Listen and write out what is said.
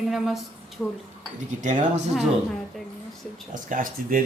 ট্যাংরা মাছ ঝোল। এটা কি ট্যাংরা মাছের ঝোল? হ্যাঁ, ট্যাংরা মাছের ঝোল। আজকে আসতে দেরি।